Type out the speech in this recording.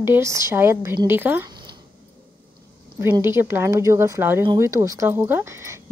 Dates शायद भिंडी के प्लांट में जो अगर फ्लावरिंग होगी तो उसका होगा।